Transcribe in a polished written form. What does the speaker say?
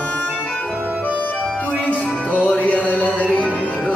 Tu historia de ladrillo.